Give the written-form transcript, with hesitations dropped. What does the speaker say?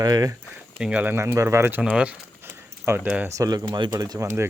எங்களை நண்பர் வர சொன்னவர், அவர்கிட்ட சொல்லுக்கு மதிப்பளித்து வந்து.